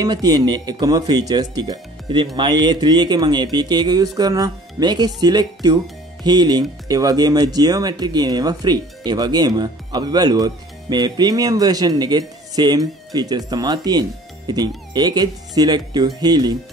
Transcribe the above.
තියෙන්නේ එකම ෆීචර්ස් ටික. ඉතින් My A3 එකේ මම APK එක යූස් කරනවා. මේකේ සිලෙක්ටිව් හීලින් ඒ වගේම ජියෝමෙට්‍රි කියන ඒවා ෆ්‍රී. ඒ වගේම අපි බැලුවොත් මේ ප්‍රීමියම් වර්ෂන් එකෙත් සේම් ෆීචර්ස් තමා තියෙන්නේ. ඉතින් ඒකෙත් සිලෙක්ටිව් හීලින්.